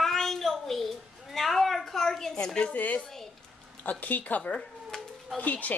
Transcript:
Finally, now our car can smell And this is good. A key cover, keychain.